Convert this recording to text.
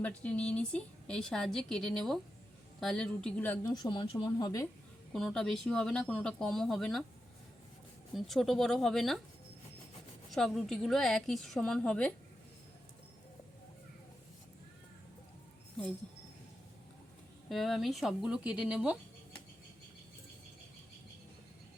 বাটিটা নিয়ে নিছি, এই সাহায্যে কেটে নেব। তাহলে রুটিগুলো একদম সমান সমান হবে, কোনোটা বেশি হবে না, কোনোটা কমও হবে না, ছোট বড় হবে না, সব রুটিগুলো একই সমান হবে। এই যে এভাবে আমি সবগুলো কেটে নেব।